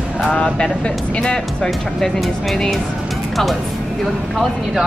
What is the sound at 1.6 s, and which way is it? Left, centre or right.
Speech, centre.